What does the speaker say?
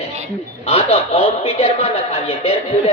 હા, તો કોમ્પ્યુટર માં નખાવીએ ત્યારે ખુલે.